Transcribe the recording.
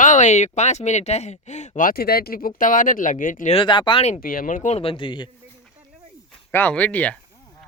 હા ભાઈ, 5 મિનિટ થાય. વાથી તો એટલી પુખ્તા વાર જ લાગે. એટલી હવે તો આ પાણી પીએ, મને કોણ બંધી છે? કામ વેડિયા.